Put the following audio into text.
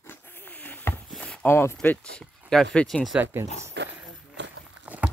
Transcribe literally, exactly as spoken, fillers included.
Almost fifteen, got fifteen seconds.